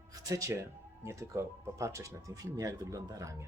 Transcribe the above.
Chcecie nie tylko popatrzeć na tym filmie, jak wygląda ramię.